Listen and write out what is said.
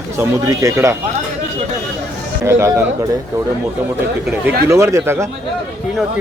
समुद्री खेकडा. या दादांकडे तेवढे मोठे मोठे खेकडे. हे किलोवर देता का?